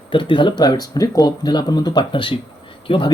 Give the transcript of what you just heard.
तर ते झालं प्रायव्हेट, म्हणजे ज्याला आपण म्हणतो पार्टनरशिप किंवा.